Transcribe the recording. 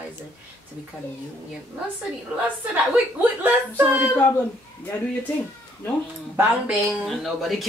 To become union. Listen, listen, we listen. So the problem? You do your thing, no? Bang bang. And nobody.